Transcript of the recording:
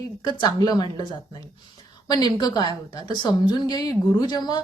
इतकं चांगलं मानलं जात नाही. मग नेमकं काय होतं? आता समजून घ्या की गुरु जेव्हा